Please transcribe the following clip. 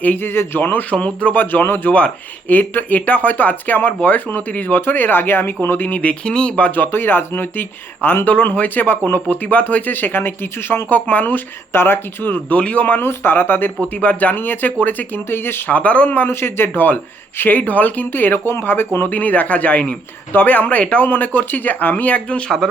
এই যে যে জনসমুদ্র বা জনজোয়ার, এটা হয়তো আজকে আমার বয়স 29 বছর, এর আগে আমি কোনোদিনই দেখিনি। বা যতই রাজনৈতিক আন্দোলন হয়েছে বা কোনো প্রতিবাদ হয়েছে, সেখানে কিছু সংখ্যক মানুষ, তারা কিছু দলীয় মানুষ, তারা তাদের প্রতিবাদ জানিয়েছে, করেছে, কিন্তু এই যে সাধারণ মানুষের যে ঢল, সেই ঢল কিন্তু এরকমভাবে কোনোদিনই দেখা যায়নি। তবে আমরা এটাও মনে করছি যে আমি একজন সাধারণ।